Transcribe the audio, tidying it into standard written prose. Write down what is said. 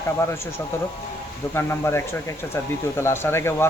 ঢাকা 1217, দোকান নাম্বার 101 104, দ্বিতীয় তলা। আসার আগে।